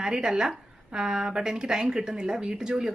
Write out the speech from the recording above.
Married അല്ല, but എനിക്ക് time കിട്ടുന്നില്ല. വീട്ടുജോലിയൊക്കെ.